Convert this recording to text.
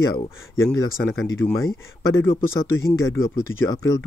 Riau yang dilaksanakan di Dumai pada 21 hingga 27 April.